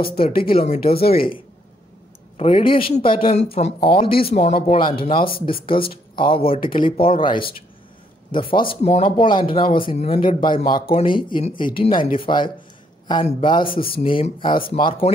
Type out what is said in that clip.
Was 30 kilometers away. Radiation pattern from all these monopole antennas discussed are vertically polarized. The first monopole antenna was invented by Marconi in 1895 and bears his name as Marconi.